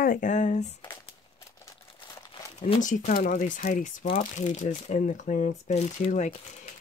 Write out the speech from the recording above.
It, guys. And then she found all these Heidi Swapp pages in the clearance bin too. Like,